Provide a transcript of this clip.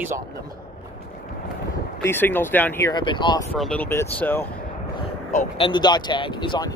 On them. These signals down here have been off for a little bit, so... Oh, and the dot tag is on.